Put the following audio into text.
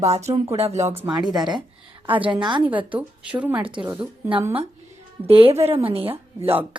Bathroom ಕೂಡ vlogs ಮಾಡಿದ್ದಾರೆ. ಆದರೆ ನಾನಿವತ್ತು ಶುರು ಮಾಡ್ತಿರೋದು ನಮ್ಮ ದೇವರ ಮನೆಯ ವ್ಲಾಗ್.